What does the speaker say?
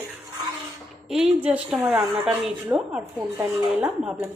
এই জাস্ট আমার রান্নাটা মিটলো আর ফোনটা নিয়ে এলাম, ভাবলাম।